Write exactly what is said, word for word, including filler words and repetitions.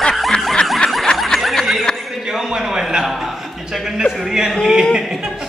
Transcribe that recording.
येईल तिकडे जेवण बनवायला, तिच्याकडनं सुरी आणली.